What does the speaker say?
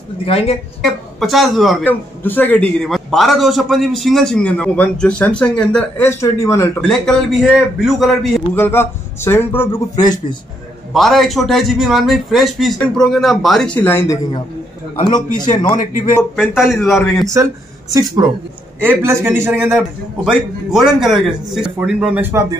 दिखाएंगे 50,000 रुपये दूसरे कैटेगरी में 12 256 GB single SIM के अंदर वन जो सैमसंग के अंदर S21 ultra black colour भी है, ब्लू कलर भी है। गूगल का 7 प्रो बिल्कुल fresh piece, 12 128 GB मान में fresh piece. Pro के अंदर आप बारीक सी लाइन देखेंगे आप, अनलॉक पीस है, नॉन एक्टिव है, 45,000 रुपए। Pixel 6 pro A+ condition के अंदर, और भाई गोल्डन कलर के 6 14 प्रो मैक्स पे आप।